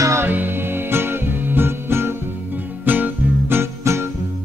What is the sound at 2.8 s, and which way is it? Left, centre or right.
Music, right.